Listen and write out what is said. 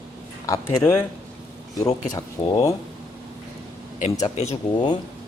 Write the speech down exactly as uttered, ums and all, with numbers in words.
앞에를 요렇게 잡고 M자 빼주고.